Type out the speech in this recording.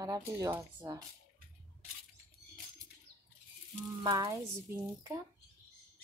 Maravilhosa. Mais vinca.